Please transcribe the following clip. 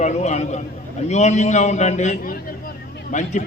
అన్యోన్యంగా ఉండండి, మంచి.